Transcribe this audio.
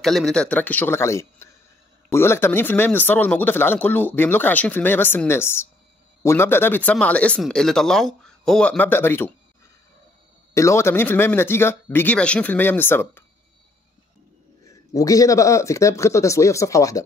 بتكلم ان انت تركز شغلك على إيه. ويقول لك 80% من الثروة الموجودة في العالم كله بيملكها 20% بس من الناس. والمبدأ ده بيتسمى على اسم اللي طلعه، هو مبدأ باريتو، اللي هو 80% من النتيجة بيجيب 20% من السبب. وجه هنا بقى في كتاب خطه تسويقية في صفحة واحدة.